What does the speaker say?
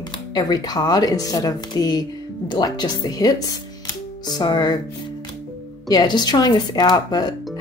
every card instead of the, like, just the hits. So yeah, just trying this out, but